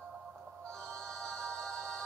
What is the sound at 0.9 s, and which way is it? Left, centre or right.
Music, centre.